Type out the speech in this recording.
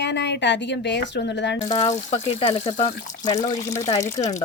ഞാനായിട്ട് അധികം വേസ്റ്റ് ഒന്നുമില്ല. ആ ഉപ്പൊക്കെ ഇട്ട് അലച്ചപ്പം വെള്ളം ഒഴിക്കുമ്പോഴത്തെ അഴുക്ക് കണ്ടോ?